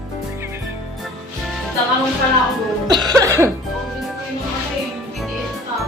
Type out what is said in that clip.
Tatanong pala ako doon. Order ko yung ano eh, yung BTS.